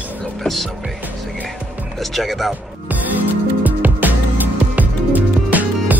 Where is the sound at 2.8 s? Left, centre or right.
Right.